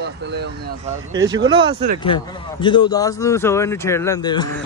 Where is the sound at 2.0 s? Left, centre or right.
Centre.